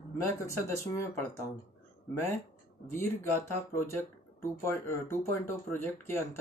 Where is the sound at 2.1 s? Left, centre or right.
Centre.